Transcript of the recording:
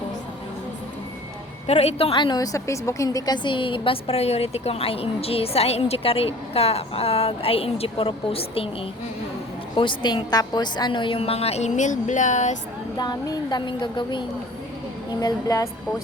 Pero itong ano, sa Facebook, hindi kasi bas priority ko ang IMG. Sa IMG IMG puro posting eh. Posting. Tapos ano, yung mga email blast, daming, daming gagawin. Email blast, post.